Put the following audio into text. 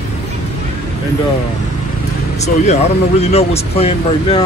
And so yeah, I don't really know what's planned right now.